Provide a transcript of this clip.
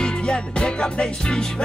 Jít jen někam nejspíš.